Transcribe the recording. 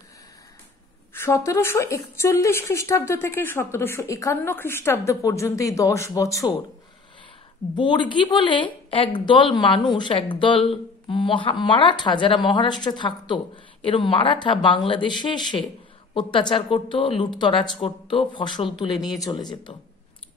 1741 খ্রিস্টাব্দ থেকে 1751 খ্রিস্টাব্দ পর্যন্ত এই 10 বছর বর্গি বলে একদল মানুষ, একদল মারাঠা যারা মহারাষ্ট্রে থাকতো, এরম মারাঠা বাংলাদেশে এসে অত্যাচার করত, লুটতরাজ করত, ফসল তুলে নিয়ে চলে যেত।